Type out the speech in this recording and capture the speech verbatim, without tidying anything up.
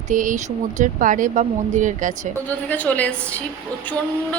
এই সমুদ্রের পাড়ে বা মন্দিরের কাছে। সমুদ্র থেকে চলে এসেছি, প্রচণ্ড।